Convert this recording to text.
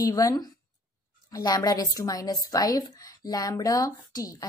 T1 lambda raised to minus 5 lambda t.